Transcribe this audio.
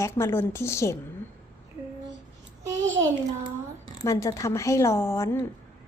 กมาลนที่เข็ม ไม่เห็นเหรอ มันจะทำให้ร้อน